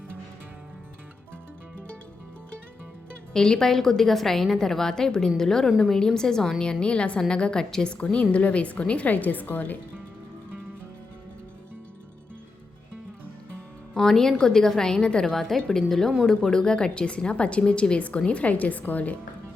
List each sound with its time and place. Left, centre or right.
3.3 s a woman's voice: centre
6.7 s a woman's voice: centre
7.9 s a woman's voice: left
9.1 s a woman's voice: left
13.9 s a woman's voice: centre; by 19.1 s left